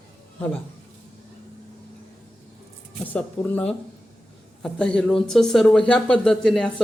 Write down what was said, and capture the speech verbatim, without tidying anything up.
हवा असा पूर्ण. आता हे लोणचं सर्व ह्या पद्धतीने असं.